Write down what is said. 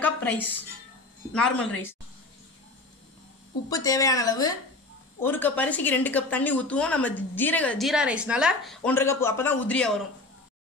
Cup rice, normal rice. உப்பு தேவையான அளவு. 1 கப் அரிசிக்கு 2 கப் தண்ணி ஊற்றுவோம். நம்ம ஜீரா ரைஸ்னால 1.5 கப், அப்போ தான் உதிரியாக வரும்.